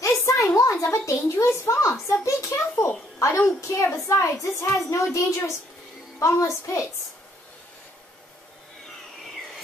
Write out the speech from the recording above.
This sign warns of a dangerous bomb, so be careful. I don't care. Besides, this has no dangerous bottomless pits.